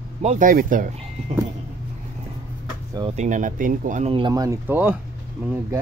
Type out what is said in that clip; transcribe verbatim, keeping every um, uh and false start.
Multimeter. So tingnan natin kung anong laman nito, mga guys.